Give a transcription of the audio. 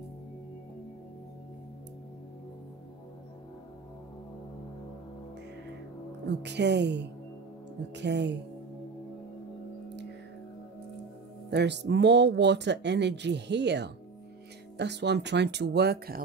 Okay. There's more water energy here. That's what I'm trying to work out.